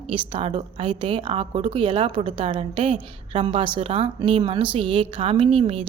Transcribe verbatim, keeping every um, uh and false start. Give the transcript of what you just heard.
ఇస్తాడు. అయితే ఆ కొడుకు ఎలా పుడతాడంటే, రంభాసుర, నీ మనసు ఏ కామిని మీద.